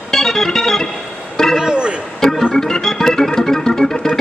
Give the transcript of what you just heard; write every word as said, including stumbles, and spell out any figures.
Glory.